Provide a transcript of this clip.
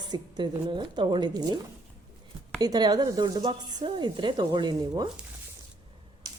ಸಿಕ್ತು, ಇದನ್ನು ನಾನು ತೊಗೊಂಡಿದ್ದೀನಿ. ಈ ಥರ ಯಾವ್ದಾದ್ರು ದೊಡ್ಡ ಬಾಕ್ಸ್ ಇದ್ದರೆ ತೊಗೊಳ್ಳಿ ನೀವು.